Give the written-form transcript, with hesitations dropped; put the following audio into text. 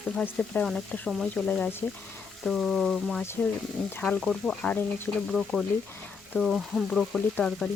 ভাজতে প্রায় অনেকটা সময় চলে গেছে। তো মাছের ঝাল করব, আর এনেছিল ব্রোকলি, তো ব্রোকলি তরকারি।